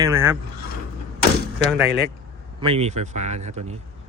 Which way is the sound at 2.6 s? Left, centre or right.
Centre.